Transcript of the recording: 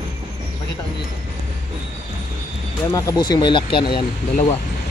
Pakita ko dito. Yan mga kabusing, may lock yan. Ayan, dalawa.